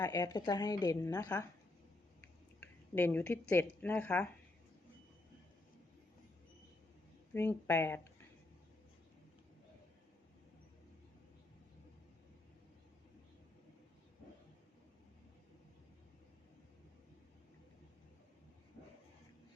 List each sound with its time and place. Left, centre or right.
0.0 s a woman's voice: centre
7.3 s a woman's voice: centre